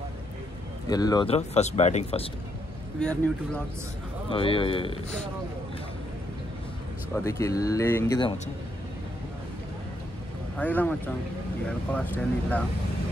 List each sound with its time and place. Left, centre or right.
0.8 s speech: centre
3.0 s speech: centre
4.3 s speech: centre
7.2 s speech: centre
10.6 s speech: centre